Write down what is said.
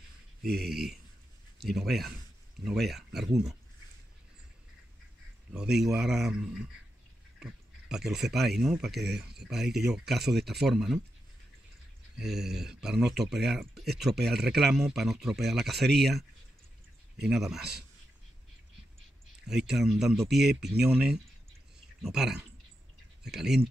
Y no vean, no vean, algunos. Lo digo ahora para que lo sepáis, ¿no? Para que sepáis que yo cazo de esta forma, ¿no? Para no estropear el reclamo, para no estropear la cacería y nada más. Ahí están dando pie, piñones, no paran. Se calientan.